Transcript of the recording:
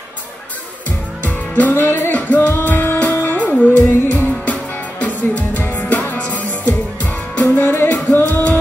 Don't let it go away. This feeling has got to stay. Don't let it go.